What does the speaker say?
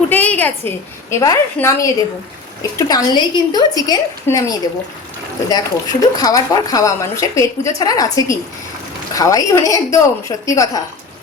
ফুটেই গেছে, এবার নামিয়ে দেব। একটু টানলেই কিন্তু চিকেন নামিয়ে দেবো। তো দেখো, শুধু খাওয়ার পর খাওয়া, মানুষের পেট পুজো ছাড়া আর আছে কি? খাওয়াই মানে একদম সত্যি কথা।